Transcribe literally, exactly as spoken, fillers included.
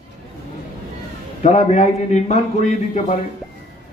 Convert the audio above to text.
তারা বেআইনি নির্মাণ করিয়ে দিতে পারে।